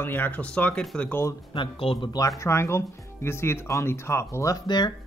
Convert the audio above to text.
On the actual socket for the gold, not gold, but black triangle, you can see it's on the top left there.